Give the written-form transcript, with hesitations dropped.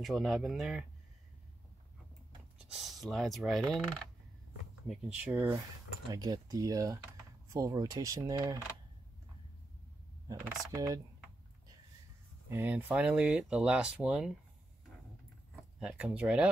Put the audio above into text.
Control knob in there. Just slides right in, making sure I get the full rotation there. That looks good. And finally, the last one that comes right out.